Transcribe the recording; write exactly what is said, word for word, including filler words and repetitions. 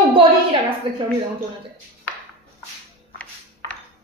搞定你这个事情，你让做那个。